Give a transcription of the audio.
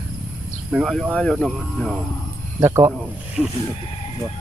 Nang ayo-ayo naman. No. Dako. No.